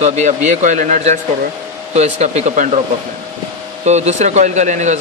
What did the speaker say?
तो अभी अब ये कॉइल एनर्जाइज करो तो इसका pickup and drop of लेना, तो दूसरे कॉइल का लेने का।